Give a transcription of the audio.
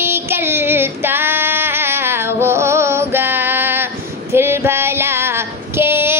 निकलता होगा, फिर भला के।